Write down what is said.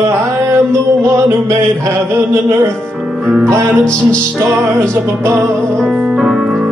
I am the one who made heaven and earth, planets and stars up above.